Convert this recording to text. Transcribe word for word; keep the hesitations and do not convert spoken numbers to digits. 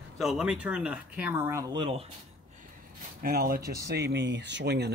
So let me turn the camera around a little and I'll let you see me swinging.